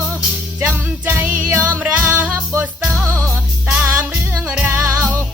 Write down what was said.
จำใจยอมรับบทเศร้าตามเรื่องราว